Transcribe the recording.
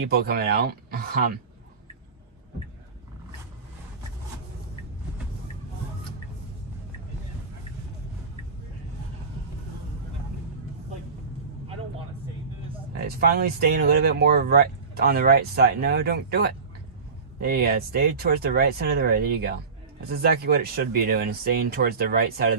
People coming out. It's finally staying a little bit more right on the right side. No, don't do it. There you go. Stay towards the right side of the road. There you go. That's exactly what it should be doing, is staying towards the right side of